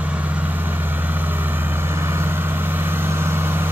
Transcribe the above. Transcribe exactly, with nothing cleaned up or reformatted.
(no speech)